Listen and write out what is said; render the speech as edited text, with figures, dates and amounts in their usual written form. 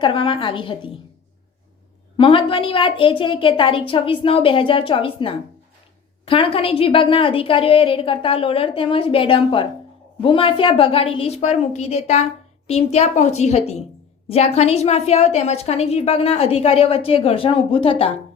કરવામાં આવી હતી. મહત્વની વાત એ છે કે તારીખ 26/9/2024ના ખાણ ખનીજ વિભાગના અધિકારીઓએ રેડ કરતા લોડર તેમજ બે ડમ્પર ભૂમાફિયા ભગાડી લીજ પર મૂકી દેતા ટીમ ત્યાં પહોંચી હતી, જ્યાં ખનીજ માફિયાઓ તેમજ ખનીજ વિભાગના અધિકારીઓ વચ્ચે ઘર્ષણ ઊભું થતાં.